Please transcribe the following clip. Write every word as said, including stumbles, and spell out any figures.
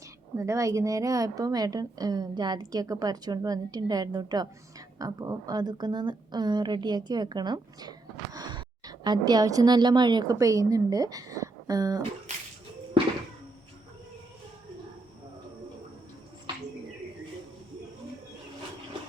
ഇന്നലെ വൈകുന്നേരം ആയപ്പം ഏട്ടൻ ജാതിക്കയൊക്കെ പറിച്ചുകൊണ്ട് വന്നിട്ടുണ്ടായിരുന്നു കേട്ടോ. അപ്പോൾ അതൊക്കെ ഒന്ന് റെഡിയാക്കി വെക്കണം. അത്യാവശ്യം നല്ല മഴയൊക്കെ പെയ്യുന്നുണ്ട്.